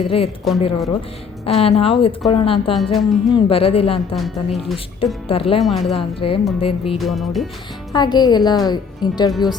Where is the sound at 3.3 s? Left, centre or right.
Left.